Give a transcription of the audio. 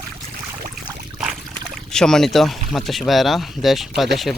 সম্মানিত মাছ চাষি ভাইয়েরা, দেশ বা দেশের।